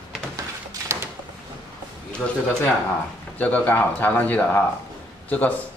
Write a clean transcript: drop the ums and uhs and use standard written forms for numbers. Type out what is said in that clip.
比如说这个这样啊，这个刚好插上去了哈，这个。